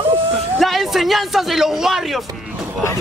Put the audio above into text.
Las enseñanzas de los Warriors.